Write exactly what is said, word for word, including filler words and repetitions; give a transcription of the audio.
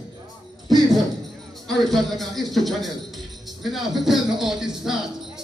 People, I return them on History Channel. Me now have to tell you how this start.